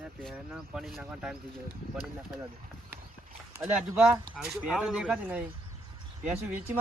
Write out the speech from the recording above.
પેના પનીર નાખવાનો ટાઈમ થઈ ગયો, પનીર નાખવા જવા દે. અલે આજુબા, ભેં તો દેખાતી નહીં, ભેંસું વેચી.